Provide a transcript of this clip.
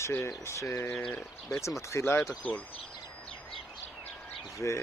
שבעצם מתחילה את הכל.